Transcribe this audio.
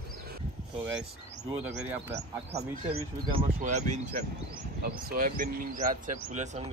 તો ગાઈસ, જુઓ તો કરી, આપણે આખા 20 20 વીઘામાં સોયાબીન છે. હવે સોયાબીનની જાત છે ફુલેસંગ.